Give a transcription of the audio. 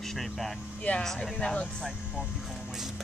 Straight back. Yeah, I think that looks like four people waiting.